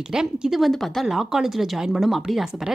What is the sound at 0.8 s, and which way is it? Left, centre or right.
Speech, centre.